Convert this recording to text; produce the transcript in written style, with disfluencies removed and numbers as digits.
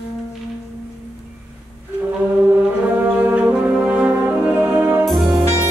(no speech)